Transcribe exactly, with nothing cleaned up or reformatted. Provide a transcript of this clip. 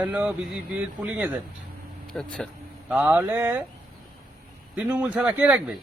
হলো বিজেপির polling agent. আচ্ছা। তাহলে তৃণমূল ছাড়া কে রাখবে?